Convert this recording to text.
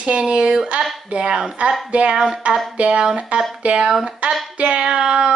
Continue up, down, up, down, up, down, up, down, up, down.